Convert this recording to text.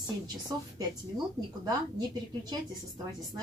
7 часов 5 минут. Никуда не переключайтесь, оставайтесь с нами.